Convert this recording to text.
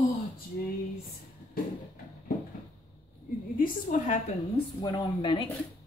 Oh, jeez. This is what happens when I'm manic.